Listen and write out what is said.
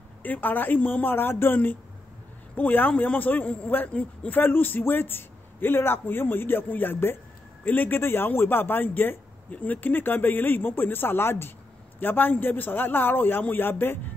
Ara ìmọ̀ mára dán ni. Gbogbo yà ń mọ̀ sọ ń fẹ́ lùsí wéètì. Elera kun yé mọ̀ yíjẹkun yàgbẹ́. Elégédé yà ń wò bá bá ń jẹ. Kíní kan bẹ yẹn eléyìí mọ̀ pé ní sàláàdì. Yà bá ń jẹ bí sàláàdì láàárọ̀ yà mú yà bẹ́.